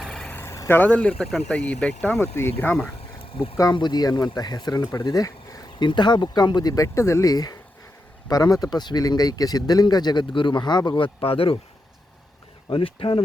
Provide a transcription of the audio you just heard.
ಸ್ಥಳದಲ್ಲಿರ್ತಕ್ಕಂಥ ಈ ಬೆಟ್ಟ ಮತ್ತು ಈ ಗ್ರಾಮ ಬುಕ್ಕಾಂಬುದಿ ಅನ್ನುವಂಥ ಹೆಸರನ್ನು ಪಡೆದಿದೆ. ಇಂತಹ ಬುಕ್ಕಾಂಬುದಿ ಬೆಟ್ಟದಲ್ಲಿ ಪರಮತಪಸ್ವಿ ಲಿಂಗೈಕ್ಯ ಸಿದ್ಧಲಿಂಗ ಜಗದ್ಗುರು ಮಹಾಭಗವತ್ಪಾದರು ಅನುಷ್ಠಾನ.